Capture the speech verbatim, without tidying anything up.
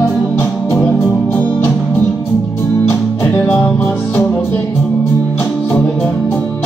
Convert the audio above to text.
Corazón. En el alma solo tengo soledad.